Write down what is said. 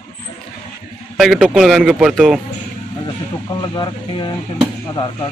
Token लगाने के ऊपर तो जैसे टोकन लगा रखे हैं इनके आधार कार्ड।